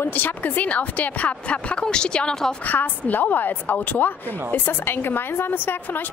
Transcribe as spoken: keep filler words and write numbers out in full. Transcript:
Und ich habe gesehen, auf der Pa- Verpackung steht ja auch noch drauf Carsten Lauber als Autor. Genau. Ist das ein gemeinsames Werk von euch?